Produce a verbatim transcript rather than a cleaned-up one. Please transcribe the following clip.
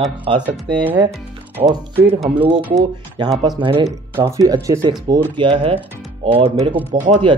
खा सकते हैं। और फिर हम लोगों को यहाँ पास मैंने काफ़ी अच्छे से एक्सप्लोर किया है और मेरे को बहुत ही।